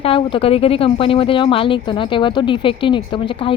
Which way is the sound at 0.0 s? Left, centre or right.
Left.